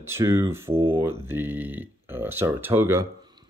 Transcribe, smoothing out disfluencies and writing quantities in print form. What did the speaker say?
2 for the Saratoga.